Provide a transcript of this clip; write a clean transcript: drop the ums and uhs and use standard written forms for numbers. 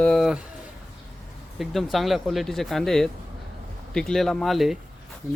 एकदम चांगल्या क्वालिटीचे कांदे आहेत, टिकलेला माल आहे. आणि